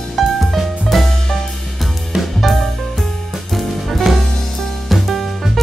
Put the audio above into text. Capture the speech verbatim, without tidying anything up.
(no speech)